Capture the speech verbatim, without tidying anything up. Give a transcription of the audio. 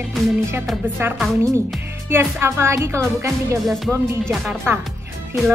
Indonesia terbesar tahun ini. Yes, apalagi kalau bukan tiga belas Bom di Jakarta. Film.